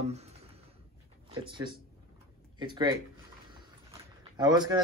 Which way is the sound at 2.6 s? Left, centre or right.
Centre.